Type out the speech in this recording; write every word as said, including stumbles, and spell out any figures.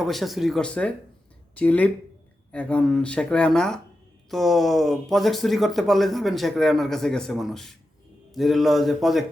পয়সা চুরি করছে টিউলিপ, এখন শেখ রেহানা। তো প্রজেক্ট চুরি করতে পারলে যাবেন শেখ রেহানার কাছে গেছে মানুষ, যেটা হলো যে প্রজেক্ট।